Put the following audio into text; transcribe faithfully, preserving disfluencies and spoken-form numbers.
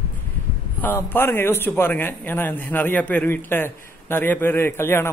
பாருங்கள், யோசிச்சு பாருங்கள். ஏன்னா இந்த நிறைய பேர் வீட்டில் நிறைய பேர் கல்யாணம்.